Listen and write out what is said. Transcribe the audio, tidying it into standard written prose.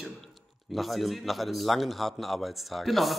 Nach einem langen, harten Arbeitstag. Genau, nach